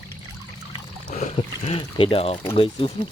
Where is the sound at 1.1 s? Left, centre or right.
Left.